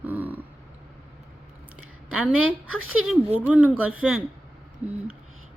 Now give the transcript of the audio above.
다음에 확실히 모르는 것은.